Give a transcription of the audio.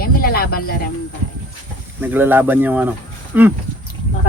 Milalaban la rin tayo. Naglalaban yung ano.